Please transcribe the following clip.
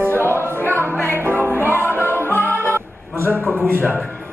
Don't come back no more, no more. Marzenko Buziak.